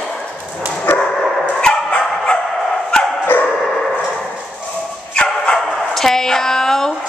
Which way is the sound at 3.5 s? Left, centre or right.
Centre.